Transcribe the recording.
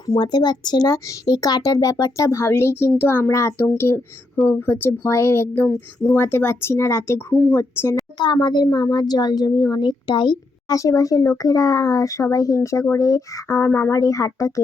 ঘুমাতে পারছে না। এই কাটার ব্যাপারটা ভাবলেই কিন্তু আমরা আতঙ্কে হচ্ছে ভয়ে একদম ঘুমাতে পারছি না, রাতে ঘুম হচ্ছে না। তো আমাদের মামার জল জমি অনেকটাই। আশেপাশের লোকেরা সবাই হিংসা করে আমার মামার এই হাতটা।